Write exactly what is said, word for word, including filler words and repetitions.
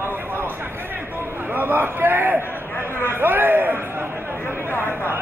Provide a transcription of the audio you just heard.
Hyvä Makke! No niin!